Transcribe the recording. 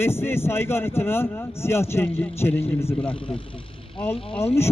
Mesleğe saygı anıtına siyah çelengimizi bıraktık. Almış.